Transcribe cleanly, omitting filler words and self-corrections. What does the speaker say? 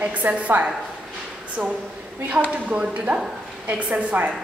Excel file. So we have to go to the Excel file.